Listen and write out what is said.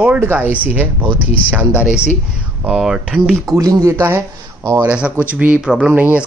Ford का AC है, बहुत ही शानदार एसी और ठंडी कूलिंग देता है और ऐसा कुछ भी प्रॉब्लम नहीं है।